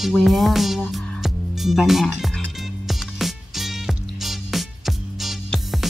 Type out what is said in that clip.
With banana.